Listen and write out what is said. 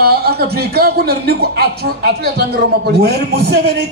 Akatwikako neryo niko atulyatangira omu politics. When Museveni.